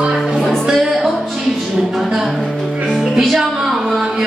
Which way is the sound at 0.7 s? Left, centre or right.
Centre.